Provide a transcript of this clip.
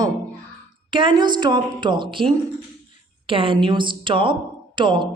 Can you stop talking? Can you stop talking?